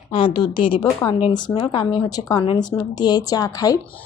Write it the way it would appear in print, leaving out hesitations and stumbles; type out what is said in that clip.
দুধ দিয়ে দিব, কনডেন্স মিল্ক। আমি হচ্ছে কনডেন্স মিল্ক দিয়েই চা খাই।